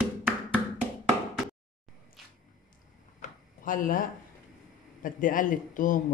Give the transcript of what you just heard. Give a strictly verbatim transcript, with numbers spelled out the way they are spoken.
هلا بدي اقلي الثوم.